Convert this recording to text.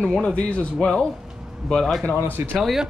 One of these as well, but I can honestly tell you,